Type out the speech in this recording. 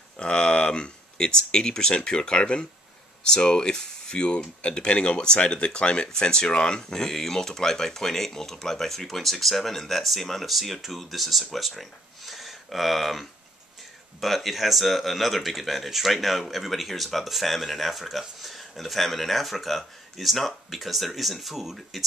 It's 80% pure carbon. So if you, depending on what side of the climate fence you're on, you multiply by 0.8, multiply by 3.67, and that's the amount of CO2 this is sequestering. But it has another big advantage. Right now, everybody hears about the famine in Africa. And the famine in Africa is not because there isn't food, it's